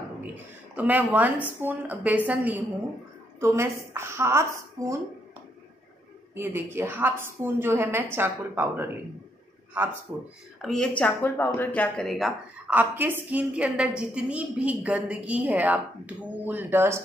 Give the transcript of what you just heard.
दूंगी। तो मैं 1 स्पून बेसन ली हूँ, तो मैं हाफ स्पून, ये देखिए हाफ स्पून जो है मैं चारकोल पाउडर ली हूँ, हाफ स्पून। अब ये चारकोल पाउडर क्या करेगा, आपके स्किन के अंदर जितनी भी गंदगी है, आप धूल डस्ट।